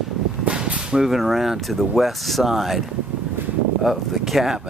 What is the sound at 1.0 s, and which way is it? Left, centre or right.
Speech, centre.